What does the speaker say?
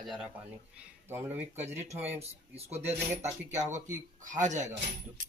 जा रहा पानी। तो हम लोग कजरी ठो में इसको दे देंगे ताकि क्या होगा कि खा जाएगा। जो।